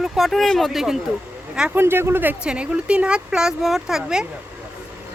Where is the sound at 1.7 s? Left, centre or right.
Right.